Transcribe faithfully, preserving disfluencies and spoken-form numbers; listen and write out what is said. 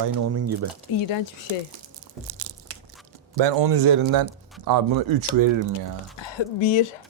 Aynı onun gibi. İğrenç bir şey. Ben on üzerinden abi buna üç veririm ya. Bir.